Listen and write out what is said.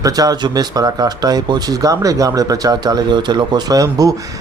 પ્રચાર ઝુંબેશ પરાકાષ્ઠાએ પહોંચી. ગામડે ગામડે પ્રચાર ચાલી રહ્યો છે. લોકો સ્વયંભૂ.